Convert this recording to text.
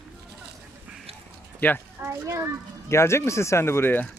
Gel. Ayım. Gelecek misin sen de buraya?